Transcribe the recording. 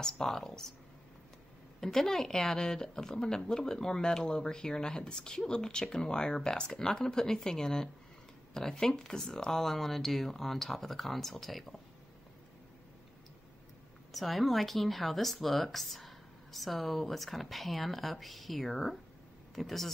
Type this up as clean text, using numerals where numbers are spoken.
Bottles. And then I added a little bit more metal over here, and I had this cute little chicken wire basket. I'm not going to put anything in it, but I think this is all I want to do on top of the console table. So I'm liking how this looks. So let's kind of pan up here. I think this is